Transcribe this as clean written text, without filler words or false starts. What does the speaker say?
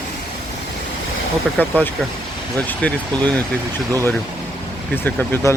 Отака тачка за 4,5 тисячі доларів після капітального.